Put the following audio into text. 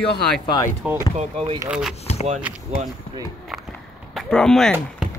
Your hi-fi, talk, talk 080113. Bronwyn.